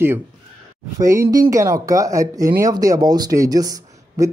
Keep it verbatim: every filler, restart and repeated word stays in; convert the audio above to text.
Fainting can occur at any of the above stages with.